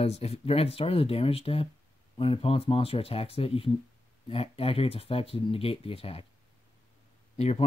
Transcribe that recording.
If during the start of the damage step, when an opponent's monster attacks it, you can activate its effect to negate the attack. If your opponent